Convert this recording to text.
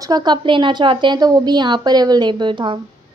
का कप लेना चाहते हैं तो वो भी यहाँ पर अवेलेबल था।